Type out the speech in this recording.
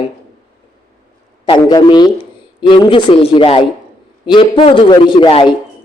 தங்கமே, எங்கு செல்கிறாய்? எப்போது வருகிறாய்?